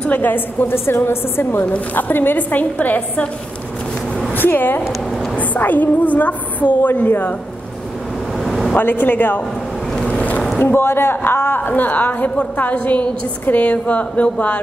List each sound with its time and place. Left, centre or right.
0.0 s a woman's voice: left
0.3 s a woman's voice: left
4.3 s a woman's voice: left
8.5 s a sound: centre
8.7 s a woman's voice: left
10.6 s a woman's voice: left